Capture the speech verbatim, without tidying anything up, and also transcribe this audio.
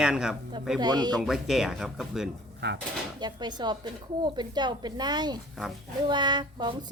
ม่นครับ ไปบนต้องไปแก้ครับกับเพิ่น ครับ อยากไปสอบเป็นครู่เป็นเจ้าเป็นนาย ครับ หรือว่าของ